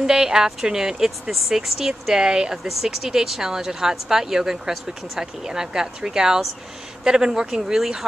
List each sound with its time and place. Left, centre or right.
0.0 s a woman's voice: centre